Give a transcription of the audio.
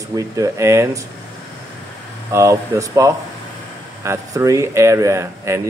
With the ends of the spokes at three areas, and.